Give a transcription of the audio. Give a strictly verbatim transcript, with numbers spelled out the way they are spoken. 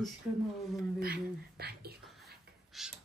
Aşkın oğlum benim. Ben ilk olarak.